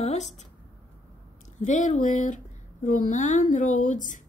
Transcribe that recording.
There were Roman roads.